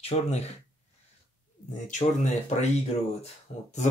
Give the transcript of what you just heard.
Черные проигрывают. Вот, за